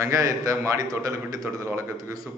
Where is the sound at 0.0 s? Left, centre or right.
Right.